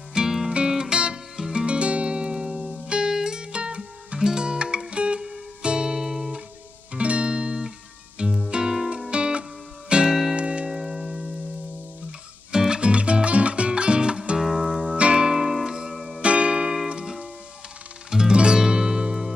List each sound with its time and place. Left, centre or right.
0.2 s music: right
6.0 s music: centre
6.9 s music: right
10.7 s music: centre
12.4 s music: right
14.4 s music: centre
15.9 s music: centre
16.2 s music: right
18.1 s music: right